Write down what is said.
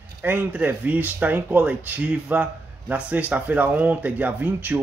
Em entrevista, em coletiva, na sexta-feira ontem, dia 28.